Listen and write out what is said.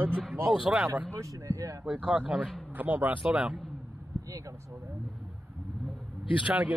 Oh, slow down, bro. Pushing it, yeah. Wait, car coming. Come on, Brian, slow down. He ain't gonna slow down. He's trying to get.